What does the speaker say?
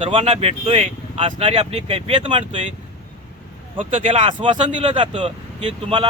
सर्वांना भेटतोय, असणारी आपली कैफियत मांडतोय. फक्त त्याला आश्वासन दिलं जातं की तुम्हाला.